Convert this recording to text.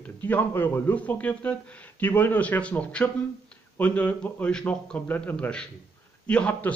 Die haben eure Luft vergiftet, die wollen euch jetzt noch chippen und euch noch komplett entrechten. Ihr habt das.